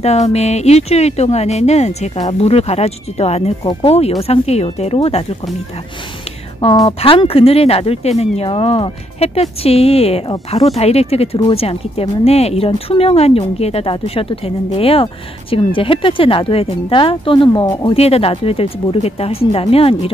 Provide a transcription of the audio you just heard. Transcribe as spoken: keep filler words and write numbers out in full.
다음에 일주일 동안에는 제가 물을 갈아주지도 않을 거고 이 상태 요대로 놔둘 겁니다. 어, 방 그늘에 놔둘 때는요, 햇볕이 바로 다이렉트하게 들어오지 않기 때문에 이런 투명한 용기에다 놔두셔도 되는데요. 지금 이제 햇볕에 놔둬야 된다 또는 뭐 어디에다 놔둬야 될지 모르겠다 하신다면 이런